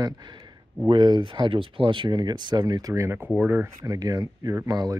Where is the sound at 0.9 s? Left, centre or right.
Right.